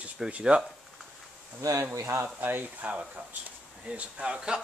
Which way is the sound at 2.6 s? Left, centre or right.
Right.